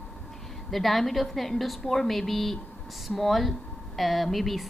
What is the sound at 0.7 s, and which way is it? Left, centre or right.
A woman's voice, centre.